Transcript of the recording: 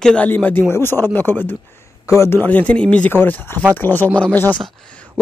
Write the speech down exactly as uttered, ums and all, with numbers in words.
Keeda aa la yimaadiin waay igu soo orodnaa koob adduun, koob adduun Argentina iyo Messi ka horeysa, rafaadka loo soo mara meeshaasa.